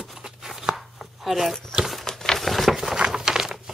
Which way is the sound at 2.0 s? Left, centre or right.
Centre.